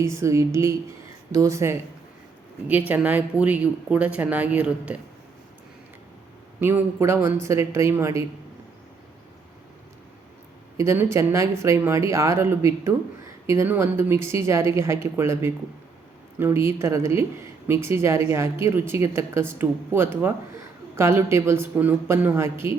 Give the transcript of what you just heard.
Rice, idli, ದೋಸೆಗೆ ಚೆನ್ನಾಗಿ, ಪೂರಿಗೂ ಕೂಡ ಚೆನ್ನಾಗಿ ಇರುತ್ತೆ. ನೀವು ಕೂಡ ಒಂದ್ಸರಿ ಟ್ರೈ ಮಾಡಿ. ಇದನ್ನು ಚೆನ್ನಾಗಿ ಫ್ರೈ ಮಾಡಿ ಆರಲು ಬಿಟ್ಟು ಇದನ್ನು ಒಂದು ಮಿಕ್ಸಿ ಜಾರಿಗೆ ಹಾಕಿಕೊಳ್ಳಬೇಕು. ನೋಡಿ, ಈ ಥರದಲ್ಲಿ ಮಿಕ್ಸಿ ಜಾರಿಗೆ ಹಾಕಿ ರುಚಿಗೆ ತಕ್ಕಷ್ಟು ಉಪ್ಪು ಅಥವಾ 1/4 ಟೇಬಲ್ ಸ್ಪೂನ್ ಉಪ್ಪನ್ನು ಹಾಕಿ.